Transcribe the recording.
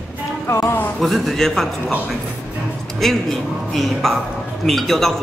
哦，不是直接放煮好那个，因为你把米丢到。